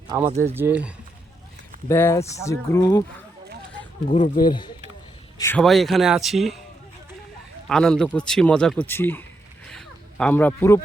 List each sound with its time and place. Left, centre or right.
0.3 s speech: centre
1.9 s speech: centre
4.1 s speech: left
5.4 s speech: centre
7.7 s speech: centre
9.6 s a sound: centre